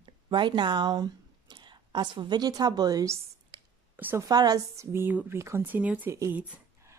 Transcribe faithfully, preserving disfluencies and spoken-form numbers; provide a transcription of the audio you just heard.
Right now, as for vegetables, so far as we, we continue to eat,